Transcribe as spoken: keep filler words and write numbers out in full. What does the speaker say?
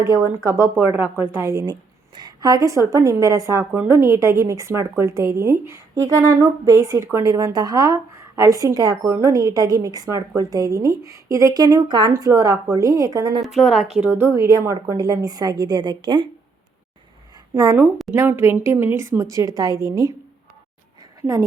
ಹಾಗೆ ಒಂದು ಕಬಾಬ್ ಪೌಡ್ರ್ ಹಾಕ್ಕೊಳ್ತಾ ಇದ್ದೀನಿ. ಹಾಗೆ ಸ್ವಲ್ಪ ನಿಂಬೆ ರಸ ಹಾಕ್ಕೊಂಡು ನೀಟಾಗಿ ಮಿಕ್ಸ್ ಮಾಡ್ಕೊಳ್ತಾ ಇದ್ದೀನಿ. ಈಗ ನಾನು ಬೇಯಿಸಿಟ್ಕೊಂಡಿರುವಂತಹ ಹಳಸಿನ್ಕಾಯಿ ಹಾಕ್ಕೊಂಡು ನೀಟಾಗಿ ಮಿಕ್ಸ್ ಮಾಡ್ಕೊಳ್ತಾ ಇದ್ದೀನಿ. ಇದಕ್ಕೆ ನೀವು ಕಾರ್ನ್ಫ್ಲೋರ್ ಹಾಕ್ಕೊಳ್ಳಿ, ಯಾಕಂದರೆ ನಾನು ಫ್ಲೋರ್ ಹಾಕಿರೋದು ವೀಡಿಯೋ ಮಾಡ್ಕೊಂಡಿಲ್ಲ, ಮಿಸ್ ಆಗಿದೆ. ಅದಕ್ಕೆ ನಾನು ಇದನ್ನ ಒಂದು ಟ್ವೆಂಟಿ ಮಿನಿಟ್ಸ್ ಮುಚ್ಚಿಡ್ತಾ ಇದ್ದೀನಿ. ನಾನು.